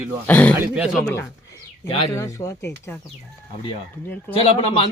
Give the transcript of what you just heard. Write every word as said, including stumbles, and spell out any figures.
அப்படி பேசுவாங்களோ? யாரு? சோத்தை எச்சாக்கப்படாது. அப்படியா? சரி, அப்ப நம்ம.